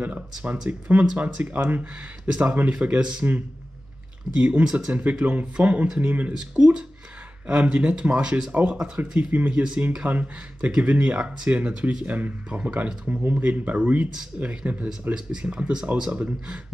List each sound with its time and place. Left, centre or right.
0.0 s speech: right
4.4 s speech: centre
6.3 s speech: centre